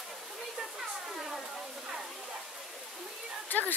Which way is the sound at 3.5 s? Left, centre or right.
Left.